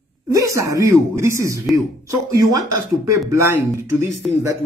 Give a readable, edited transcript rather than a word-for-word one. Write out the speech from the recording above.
These are real. This is real. So you want us to pay blind to these things that